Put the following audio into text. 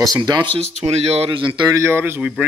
Some dumpsters, 20 yarders and 30 yarders. We bring